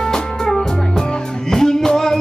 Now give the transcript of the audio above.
You know I